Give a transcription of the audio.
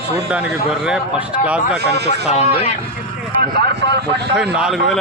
చూడ్డానికి గొర్రె ఫస్ట్ క్లాస్గా కనిపిస్తూ ఉంది. 34,000.